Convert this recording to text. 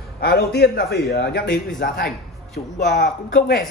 Đầu tiên là phải nhắc đến về giá thành, chúng cũng không hề.